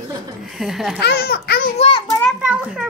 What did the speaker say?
What about her?